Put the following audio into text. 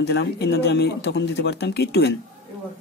দিলাম, এ না দিয়ে আমি তখন দিতে পারতাম কি 2n।